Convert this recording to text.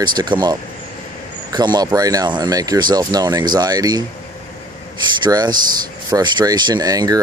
To come up. Come up right now and make yourself known. Anxiety, stress, frustration, anger.